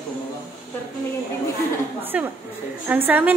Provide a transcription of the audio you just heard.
So, ang sa amin.